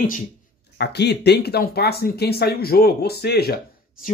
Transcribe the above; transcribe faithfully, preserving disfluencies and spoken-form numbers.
Aqui tem que dar um passe em quem saiu o jogo, ou seja, se